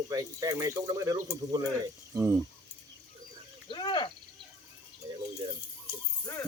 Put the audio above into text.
ไปแป้งไม่ตกน้ำมือเดี๋ยวลุกทุนๆเลย ไม่อยากลงอีกเลย